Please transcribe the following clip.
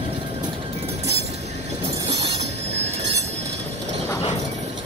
(no speech)